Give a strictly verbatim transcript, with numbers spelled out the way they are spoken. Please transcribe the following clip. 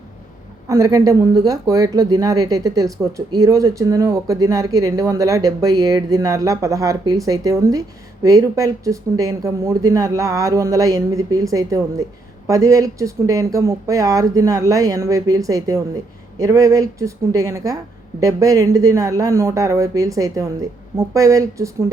అందరికంటే ముందుగా కువైట్లో దినార్ రేట్ అయితే తెలుసుకోవచ్చు. ఈ రోజు వచ్చిందను ఒక్క దినార్కి రెండు వందల డెబ్బై ఏడు దినార్ల పదహారు పీల్స్ అయితే ఉంది. వెయ్యి రూపాయలకు చూసుకుంటే కనుక మూడు దినార్ల ఆరు వందల ఎనిమిది పీల్స్ అయితే ఉంది. పదివేలకు చూసుకుంటే కనుక ముప్పై ఆరు దినార్ల ఎనభై పీల్స్ అయితే ఉంది. ఇరవై వేలకు చూసుకుంటే కనుక డెబ్బై రెండు దినార్ల నూట అరవై పీల్స్ అయితే ఉంది. ముప్పై వేలకు చూసుకుంటే.